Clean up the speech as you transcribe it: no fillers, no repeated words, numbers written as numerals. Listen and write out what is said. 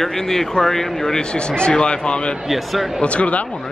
You're in the aquarium. You ready to see some sea life, Ahmed? Yes, sir. Let's go to that one right